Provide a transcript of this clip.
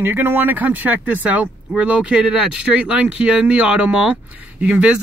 You're gonna wanna come check this out. We're located at Straitline Kia in the Auto Mall. You can visit